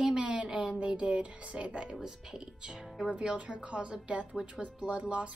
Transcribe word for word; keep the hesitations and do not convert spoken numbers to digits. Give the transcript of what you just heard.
Came in and they did say that it was Paige. They revealed her cause of death, which was blood loss.